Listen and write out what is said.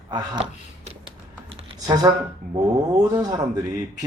아하. 세상 모든 사람들이.